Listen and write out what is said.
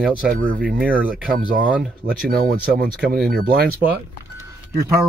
The outside rear view mirror that comes on, lets you know when someone's coming in your blind spot. Your power